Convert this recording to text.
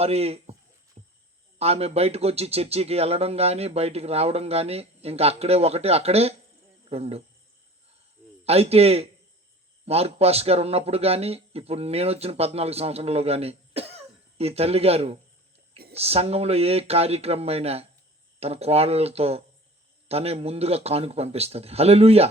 మరి ఆమె బయటకు వచ్చి చర్చికి వెళ్ళడం కానీ బయటికి రావడం కానీ ఇంకా అక్కడే ఒకటి అక్కడే రెండు. అయితే మార్క్ పాస్ గారు ఉన్నప్పుడు కానీ ఇప్పుడు నేను వచ్చిన 14 సంవత్సరంలో కానీ ఈ తల్లిగారు సంఘంలో ఏ కార్యక్రమం అయినా తన కోడళ్ళతో తనే ముందుగా కానుక పంపిస్తుంది. హల్లెలూయా.